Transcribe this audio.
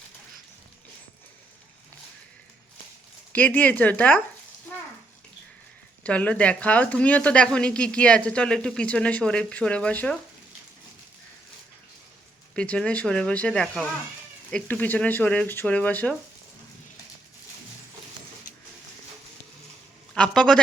কে দিয়েছে ওটা? চলো দেখাও, তুমিও তো দেখোনি কি কি আছে। চলো একটু পিছনে সরে সরে বসো, পিছনে সরে বসে দেখাও, একটু পিছনে সরে সরে বসো। আপ্পা কোথায়?